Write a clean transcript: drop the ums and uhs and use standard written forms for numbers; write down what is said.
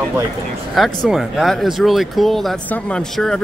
Excellent. That is really cool. That's something I'm sure everybody